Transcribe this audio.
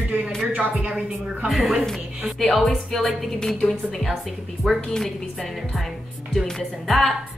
You're dropping everything, you're coming with me. They always feel like they could be doing something else. They could be working, they could be spending their time doing this and that.